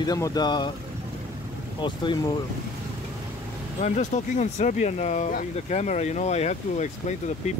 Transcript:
Idemo da ostavimo. I'm just talking on Serbian in the camera, I have to explain to the people.